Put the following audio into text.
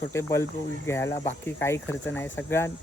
छोटे बल्ब घ्यायला, बाकी काही खर्च नाही सगळा.